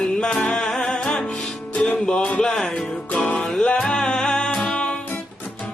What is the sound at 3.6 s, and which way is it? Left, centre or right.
Music, centre.